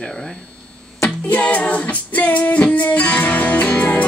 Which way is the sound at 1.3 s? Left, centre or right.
Left.